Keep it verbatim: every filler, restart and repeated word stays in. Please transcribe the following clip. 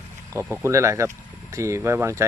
ขอบพระคุณหลาย ๆ ครับ ที่ไว้วางใจ